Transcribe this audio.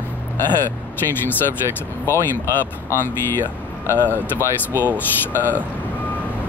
Changing subject, volume up on the device will